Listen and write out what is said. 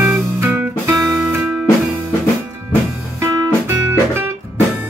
(no speech)